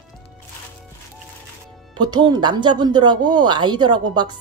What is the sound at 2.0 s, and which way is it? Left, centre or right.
Speech, centre.